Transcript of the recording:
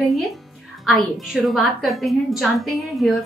रहिए। आइए शुरुआत करते हैं, जानते हैं हेयर।